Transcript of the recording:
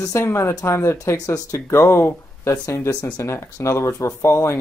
The same amount of time that it takes us to go that same distance in x. In other words, we're falling.